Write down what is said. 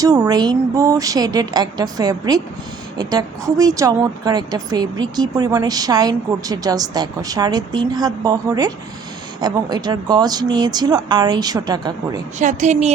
Rainbow shaded একটা fabric, এটা খুবই চমৎকার একটা ফেব্রিক, কি পরিমাণে শাইন করছে জাস্ট দেখো। 3.5 হাত বহরের এবং এটার গজ নিয়েছিল 250 টাকা করে। সাথে নিয়ে।